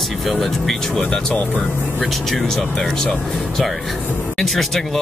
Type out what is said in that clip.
Village, Beachwood, that's all for rich Jews up there, so sorry. Interesting.